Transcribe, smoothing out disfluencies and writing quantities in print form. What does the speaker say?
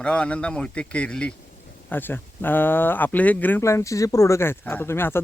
राव आनंदा मोहिते, केरली. अच्छा, आपले हे ग्रीन प्लॅनेटचे जे प्रोडक्ट आहेत, आता तुम्ही हातात.